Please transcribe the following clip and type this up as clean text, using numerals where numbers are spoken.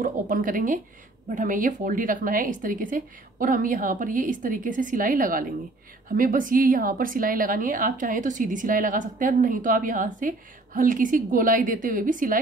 Open करेंगे, but हमें ये फोल्ड ही रखना है इस तरीके से। और हम यहाँ पर ये इस तरीके से सिलाई लगा लेंगे। हमें बस ये यहाँ पर सिलाई लगानी है। आप चाहें तो सीधी सिलाई लगा सकते हैं, नहीं तो आप यहाँ से हल्की सी गोलाई देते हुए भी सिलाई।